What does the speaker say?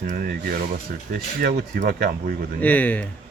이게 열어봤을 때 C하고 D밖에 안 보이거든요. 예.